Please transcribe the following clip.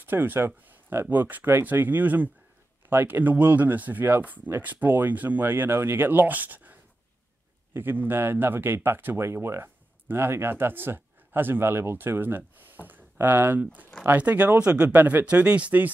too, so that works great. So you can use them like in the wilderness if you're out exploring somewhere, you know, and you get lost, you can navigate back to where you were. And I think that's invaluable too, isn't it? And I think it also a good benefit too. These